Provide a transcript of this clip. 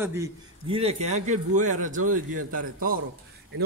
Di dire che anche il bue ha ragione di diventare toro. E